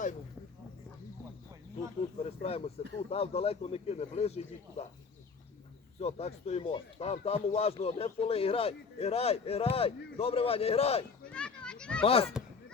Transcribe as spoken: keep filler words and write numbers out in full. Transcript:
Тут, тут перестраємося, тут, там далеко не кине, ближче йдіть туди. Все, так стоїмо. Там, там уважно, не фоли, грай, грай, грай. Добре, Ваня, грай. Пас.